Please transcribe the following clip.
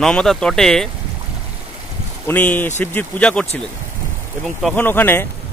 নর্মদা তটে উনি শিবজির পূজা করছিলেন এবং তখন ওখানে